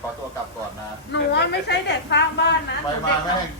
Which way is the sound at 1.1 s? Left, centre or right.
Left.